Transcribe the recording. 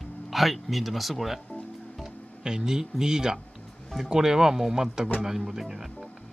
はい、見えてますこれ。2ギガ。で、これはもう全く何もできない。